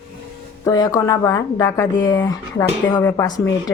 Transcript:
তো এখন আবার ঢাকা দিয়ে রাখতে হবে 5 মিনিট।